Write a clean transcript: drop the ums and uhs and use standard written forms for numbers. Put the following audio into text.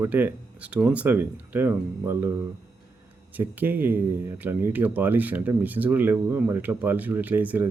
ఒకటే స్టోన్స్ అవి. అంటే వాళ్ళు చెక్కి అట్లా నీట్గా పాలిష్, అంటే మిషన్స్ కూడా లేవు మరి, ఎట్లా పాలిష్ కూడా ఎట్లా చేసారో.